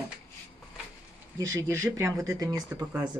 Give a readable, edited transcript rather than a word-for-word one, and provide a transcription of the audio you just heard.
Держи, держи, прям вот это место показываю.